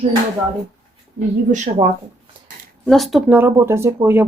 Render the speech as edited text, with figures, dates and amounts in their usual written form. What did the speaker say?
Далі її вишивати. Наступна робота, з якою я